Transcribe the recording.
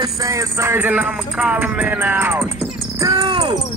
This ain't a surgeon, I'ma call him in an hour. Two!